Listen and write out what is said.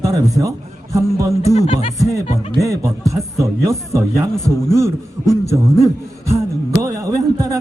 따라해보세요. 한 번, 두 번, 세 번, 네 번, 다섯, 여섯, 양손으로 운전을 하는 거야. 왜 안 따라?